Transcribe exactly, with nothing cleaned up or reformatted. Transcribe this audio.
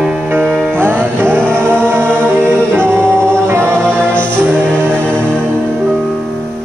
I love you, Lord, my strength.